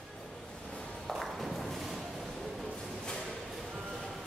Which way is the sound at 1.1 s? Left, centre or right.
Centre.